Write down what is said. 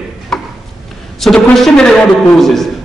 So the question that I want to pose is,